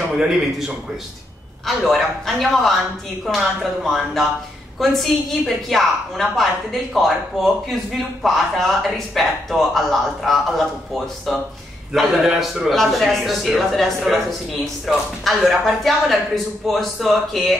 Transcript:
Gli alimenti sono questi. Allora, andiamo avanti con un'altra domanda. Consigli per chi ha una parte del corpo più sviluppata rispetto all'altra, al lato opposto. Lato destro, lato sinistro. Sì, lato destro, lato sinistro. Allora, partiamo dal presupposto che